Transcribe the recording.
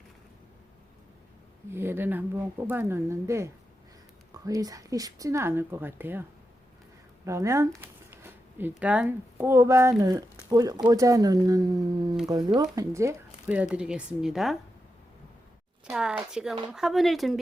얘는 한번 꼽아 놓는데 거의 살기 쉽지는 않을 것 같아요. 그러면 일단 꽂아 놓는 걸로 이제 보여드리겠습니다. 자, 지금 화분을 준비.